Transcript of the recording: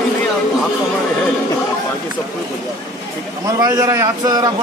नहीं, आप हमारे हैं, बाकी सबको ही बोलिए। अमर भाई जरा यहाँ से जरा।